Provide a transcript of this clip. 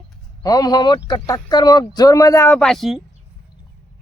Home home ટક્કરમાં જોર મજા આવે પાછી.